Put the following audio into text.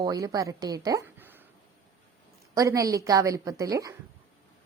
Oil പുരട്ടിയിട്ട് ഒരു നെല്ലിക്ക വലിപ്പത്തിൽ.